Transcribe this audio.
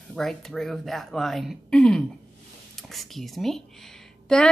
Right through that line. Excuse me. Then